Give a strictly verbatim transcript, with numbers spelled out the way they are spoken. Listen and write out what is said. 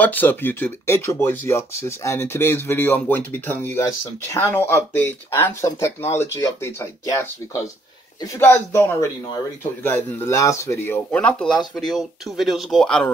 What's up YouTube, it's your boy Zeoxys, and in today's video I'm going to be telling you guys some channel updates and some technology updates, I guess, because if you guys don't already know, I already told you guys in the last video, or not the last video, two videos ago, I don't